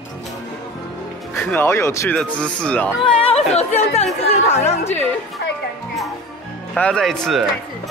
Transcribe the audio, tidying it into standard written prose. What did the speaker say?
好有趣的姿势啊！对啊，为什么是用这样姿势躺上去？太尴尬。他要再一次。